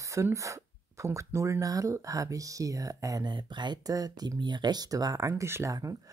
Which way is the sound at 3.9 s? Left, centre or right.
Right.